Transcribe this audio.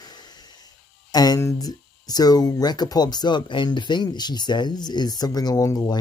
And so Recca pops up, and the thing that she says is something along the